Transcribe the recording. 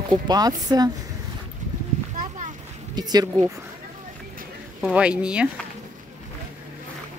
Купаться. Петергоф в войне.